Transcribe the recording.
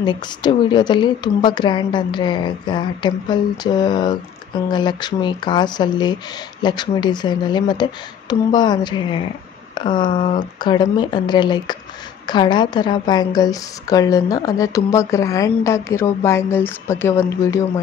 Next ವಿಡಿಯೋದಲ್ಲಿ ತುಂಬ grand ಅಂದರೆ ಟೆಂಪಲ್ ಲಕ್ಷ್ಮಿ ಕಾಸಲ್ಲಿ, ಲಕ್ಷ್ಮಿ ಡಿಸೈನಲ್ಲಿ ಮತ್ತು ತುಂಬ ಅಂದರೆ ಕಡಿಮೆ ಅಂದರೆ ಲೈಕ್ ಕಡ ಥರ ಬ್ಯಾಂಗಲ್ಸ್ಗಳನ್ನು, ಅಂದರೆ ತುಂಬ ಗ್ರ್ಯಾಂಡಾಗಿರೋ ಬ್ಯಾಂಗಲ್ಸ್ ಬಗ್ಗೆ ಒಂದು ವಿಡಿಯೋ.